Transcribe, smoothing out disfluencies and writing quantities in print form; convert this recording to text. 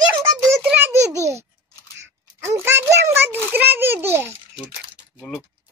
हमको दूसरा दीजिए अंकल जी, हमको दूसरा दीजिए। बोलो।